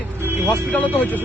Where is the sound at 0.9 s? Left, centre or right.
Left.